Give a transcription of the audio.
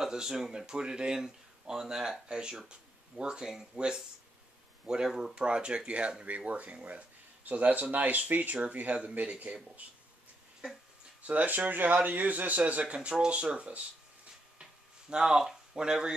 Of the Zoom and put it in on that as you're working with whatever project you happen to be working with. So that's a nice feature if you have the MIDI cables. So that shows you how to use this as a control surface. Now, whenever